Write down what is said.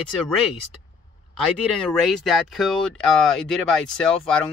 It's erased. I didn't erase that code. It did it by itself. I don't